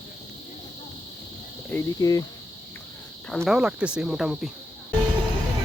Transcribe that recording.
এইদিকে ঠান্ডাও লাগতেছে মোটামুটি।